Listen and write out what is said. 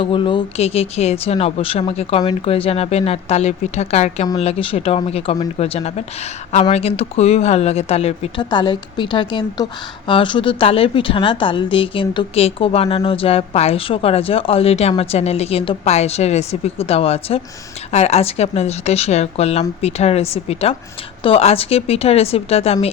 গুলো কে কে খেয়েছেন অবশ্যই আমাকে কমেন্ট করে জানাবেন। আর তালের পিঠা কার কেমন লাগে সেটাও আমাকে কমেন্ট করে জানাবেন। আমার কিন্তু খুবই ভালো লাগে তালের পিঠা। তালের পিঠা কিন্তু শুধু তালের পিঠা না, তাল দিয়ে কিন্তু কেকও বানানো যায়, পায়েসও করা যায়। অলরেডি আমার চ্যানেলে কিন্তু পায়েসের রেসিপি দেওয়া আছে। আর আজকে আপনাদের সাথে শেয়ার করলাম পিঠার রেসিপিটা। তো আজকে পিঠার রেসিপিটাতে আমি